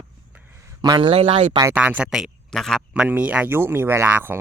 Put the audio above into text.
มันไล่ๆไปตาม step นะครับ มันมีอายุมีเวลาของ